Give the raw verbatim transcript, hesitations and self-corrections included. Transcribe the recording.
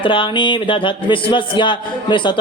त्राणि विदधद्विश्वस्य विसत।